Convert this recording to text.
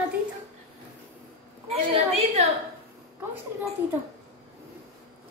Gatito. El gatito. ¿Cómo es el gatito?